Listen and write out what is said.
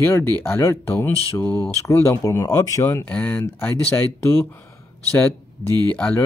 Here the alert tones, so scroll down for more option, and I decide to set the alert.